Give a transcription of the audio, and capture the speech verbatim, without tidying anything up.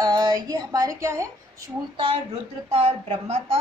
ये हमारे क्या है, शूलताल, रुद्रताल, ब्रह्मताल।